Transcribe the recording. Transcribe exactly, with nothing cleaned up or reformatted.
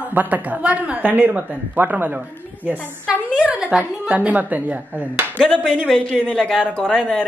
ബത്തക്ക, തണ്ണീർമത്തൻ, watermelon. Yes, തണ്ണിമത്തൻ. യാ, അതന്നെ. ഗതപ്പ ഇനി വെയിറ്റ് ചെയ്യുന്നില്ല, കാരണം കുറെ നേരം.